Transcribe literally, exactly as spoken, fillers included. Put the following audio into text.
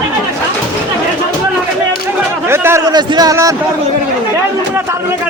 এ তার কোনে সিরা হালান।